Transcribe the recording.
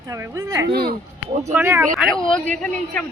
হবে, বুঝলে? ও করে, আরে ও যেখানে ইচ্ছা।